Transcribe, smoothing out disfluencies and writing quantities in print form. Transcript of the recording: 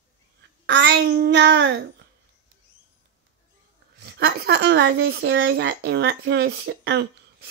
I know. That's something about this series that in.